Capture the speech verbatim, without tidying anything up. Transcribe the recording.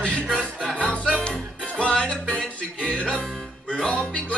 Dress the house up, it's quite a fancy get up. We'll all be glad.